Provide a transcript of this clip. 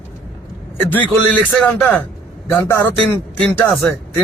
এই দুই কলি লিখছে গানটা, গানটা আরো তিনটা আছে।